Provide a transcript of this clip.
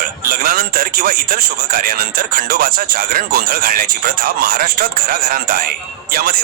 लग्नानंतर किंवा इतर शुभ कार्यानंतर खंडोबाचा जागरण गोंधळ घालण्याची प्रथा महाराष्ट्रात घराघरांत आहे. यामध्ये.